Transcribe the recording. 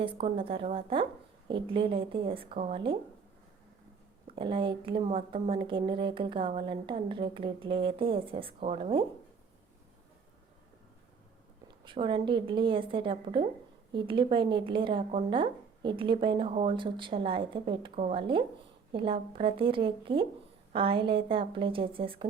వేసుకున్న తర్వాత ఇడ్లీలు అయితే వేసుకోవాలి. ఇలా ఇడ్లీ మొత్తం మనకి ఎన్ని రేకులు కావాలంటే అన్ని రేకులు ఇడ్లీ అయితే వేసేసుకోవడమే. చూడండి, ఇడ్లీ వేసేటప్పుడు ఇడ్లీ పైన ఇడ్లీ రాకుండా ఇడ్లీ పైన హోల్స్ వచ్చేలా అయితే పెట్టుకోవాలి. ఇలా ప్రతి రేక్కి ఆయిల్ అయితే అప్లై చేసేసుకుని.